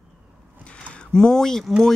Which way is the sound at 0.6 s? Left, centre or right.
Left.